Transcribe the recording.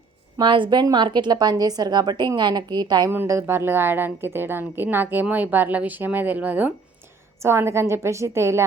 మా హస్బెండ్ మార్కెట్లో పనిచేస్తారు కాబట్టి ఇంకా ఆయనకి టైం ఉండదు బర్రెలు కాయడానికి తేయడానికి. నాకేమో ఈ బర్రెల విషయమే తెలియదు. సో అందుకని చెప్పేసి తేలే.